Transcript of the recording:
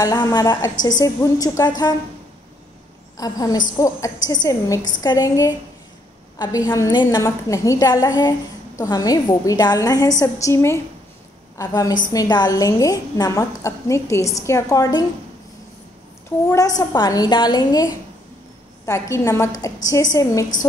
मसाला हमारा अच्छे से भुन चुका था। अब हम इसको अच्छे से मिक्स करेंगे। अभी हमने नमक नहीं डाला है तो हमें वो भी डालना है सब्जी में। अब हम इसमें डाल लेंगे नमक अपने टेस्ट के अकॉर्डिंग। थोड़ा सा पानी डालेंगे ताकि नमक अच्छे से मिक्स हो।